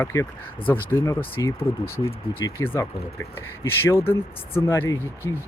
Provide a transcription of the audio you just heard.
Як завжди на Росії придушують будь-які заколоти. І ще один сценарій, який